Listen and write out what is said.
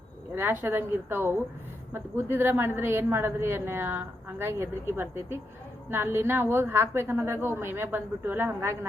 Rash ಆದಂಗೆ ಇರ್ತಾವೆ ಅವು. ಮತ್ತು ಗುದ್ದಿದ್ರೆ ಮಾಡಿದ್ರೆ ಏನು ಮಾಡೋದ್ರಿ, ಹಂಗಾಗಿ ಹೆದ್ರಿಕೆ ಬರ್ತೈತಿ. ನಾ ಅಲ್ಲಿನ ಹೋಗಿ ಹಾಕ್ಬೇಕನ್ನೋದ್ರಾಗ ಅವು ಮೈಮ್ಯಾಗ ಬಂದ್ಬಿಟ್ಟವಲ್ಲ, ಹಂಗಾಗಿ.